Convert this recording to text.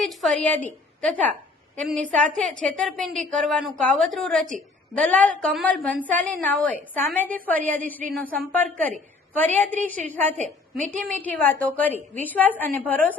જ ફરિયાદી તથા તેમની સાથે છેતરપિંડી કરવાનું કાવતરું રચી દલાલ કમલ ભંસાલી નાઓએ સામેથી ફરિયાદીશ્રીનો સંપર્ક કરી ફરિયાદીશ્રી સાથે મીઠી મીઠી વાતો કરી વિશ્વાસ અને ભરોસા.